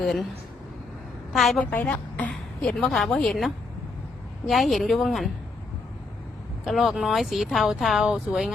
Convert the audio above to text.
น ทายไปแล้ว เห็นบ่คะบ่เห็นเนาะ ยายเห็นอยู่ว่างั้น กระรอกน้อยสีเทาเทาสวย